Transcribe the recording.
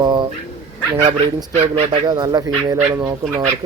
നിങ്ങളെ ബ്രീഡിംഗ് സ്റ്റോക്കിലോട്ടൊക്കെ നല്ല ഫീമെയിലുകൾ നോക്കുന്നവർക്ക്.